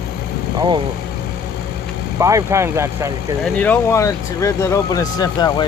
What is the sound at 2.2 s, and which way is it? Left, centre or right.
Speech, centre.